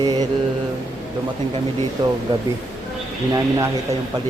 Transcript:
Dumating kami dito gabi. Hindi namin nakita yung paligid.